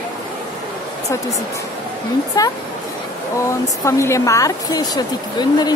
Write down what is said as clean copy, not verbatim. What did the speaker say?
2019. Und Familie Märki ist ja die Gewinnerin.